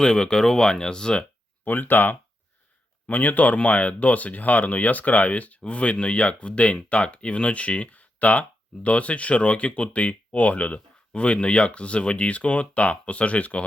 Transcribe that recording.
Можливе керування з пульта. Монітор має досить гарну яскравість, видно як вдень, так і вночі, та досить широкі кути огляду. Видно як з водійського та пасажирського.